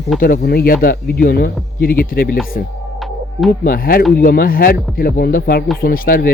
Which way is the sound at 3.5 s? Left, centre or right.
Left.